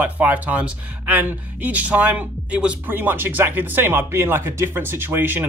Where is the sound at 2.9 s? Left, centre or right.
Right.